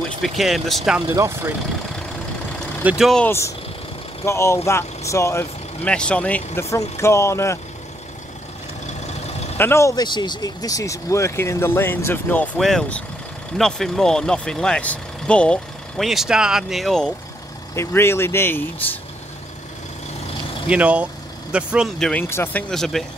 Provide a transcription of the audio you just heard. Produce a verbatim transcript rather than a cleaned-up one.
Which became the standard offering. The doors got all that sort of mess on it, the front corner, and all this is, this is working in the lanes of North Wales. Nothing more, nothing less. But when you start adding it up, it really needs, you know, the front doing, because I think there's a bit.